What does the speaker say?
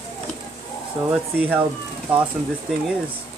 So let's see how awesome this thing is.